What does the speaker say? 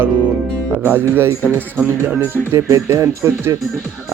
আর রাজুদা এখানে সানি লিওনের স্টেপে ড্যান্স করছে।